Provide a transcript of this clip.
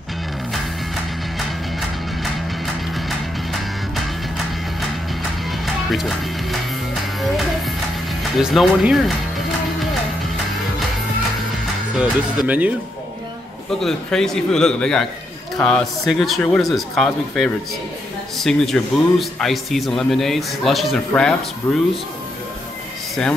3, 2, 1. There's no one here. So this is the menu? Yeah. Look at this crazy food. Look, they got signature, what is this? Cosmic Favorites. Signature booze, iced teas and lemonades, slushies and fraps, brews, sandwiches.